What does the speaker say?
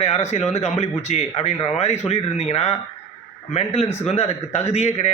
அரசியல் வந்து கம்பளி பூச்சி அப்படின்ற மாதிரி சொல்லிட்டு இருந்தீங்கன்னா மென்டலன்ஸுக்கு வந்து அதுக்கு தகுதியே கிடையாது.